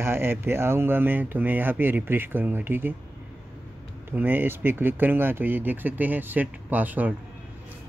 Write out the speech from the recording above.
यहाँ ऐप पे आऊँगा मैं, तो मैं यहाँ पे रिफ्रेश करूँगा, ठीक है। तो मैं इस पर क्लिक करूँगा तो ये देख सकते हैं सेट पासवर्ड।